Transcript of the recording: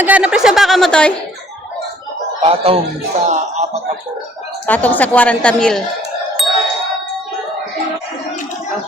Magkano presyo baka mo, Toy? Patong sa 40. Patong sa 40 mil.